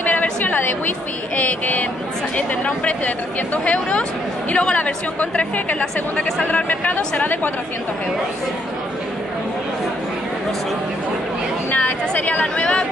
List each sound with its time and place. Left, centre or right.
0.0 s a woman's voice: left
12.3 s a woman's voice: left